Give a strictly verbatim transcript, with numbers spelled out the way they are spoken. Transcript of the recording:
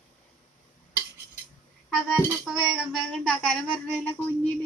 അതാണ് ഇപ്പൊ വേഗം വേഗം ഉണ്ടാക്കാനും പറ്റുന്നില്ല കുഞ്ഞിന്.